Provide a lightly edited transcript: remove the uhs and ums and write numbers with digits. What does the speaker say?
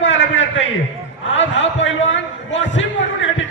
पाहायला मिळत नाहीये. आज हा पैलवान वाशिम वरून या ठिकाणी.